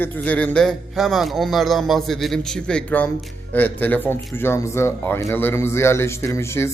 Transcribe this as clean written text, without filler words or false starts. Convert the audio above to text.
Üzerinde hemen onlardan bahsedelim. Çift ekran, evet, telefon tutacağımızı, aynalarımızı yerleştirmişiz.